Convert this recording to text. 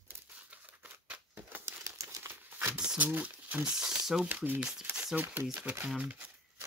I'm so pleased with them.